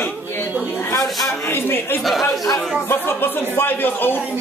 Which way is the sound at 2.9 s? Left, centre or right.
Left.